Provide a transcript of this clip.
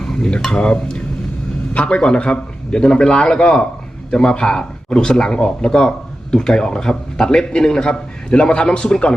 นี่นะครับ พักไว้ก่อนนะครับ เดี๋ยวจะนำไปล้างแล้วก็จะมาผ่ากระดูกสันหลังออก แล้วก็ตูดไก่ออกนะครับ ตัดเล็บนิดนึงนะครับ เดี๋ยวเรามาทำน้ำซุปกันก่อน